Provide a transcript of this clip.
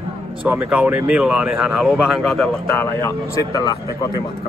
Suomi kauniimmillaan, niin hän haluaa vähän katella täällä ja sitten lähtee kotimatkalle.